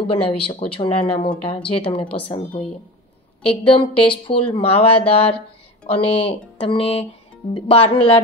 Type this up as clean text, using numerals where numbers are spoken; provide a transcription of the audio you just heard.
બનાવી શકો છો, નાના મોટા જે તમને પસંદ હોય. એકદમ ટેસ્ટફુલ, માવાદાર અને તમને બહારના.